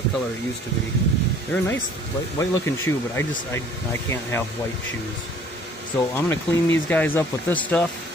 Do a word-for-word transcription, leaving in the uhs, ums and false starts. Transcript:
Color it used to be. They're a nice white, white looking shoe, but I just, I, I can't have white shoes. So I'm gonna clean these guys up with this stuff.